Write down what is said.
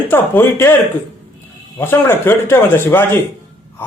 போயிட்டே இருக்கு. வசனங்களை கேட்டுட்டே வந்த சிவாஜி.